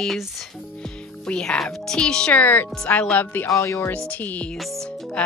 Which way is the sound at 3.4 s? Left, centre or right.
Left.